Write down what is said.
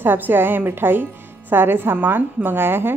हिसाब से आए हैं मिठाई, सारे सामान मंगाया है।